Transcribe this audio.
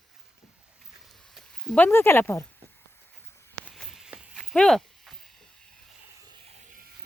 बंद का केला फार? होय हो.